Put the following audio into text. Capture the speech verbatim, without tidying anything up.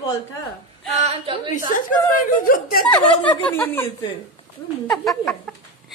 বল থা। বিশ্বাস করতে পারিনি, সত্যি এত বড় মুখে নিয়ে নিয়েছে।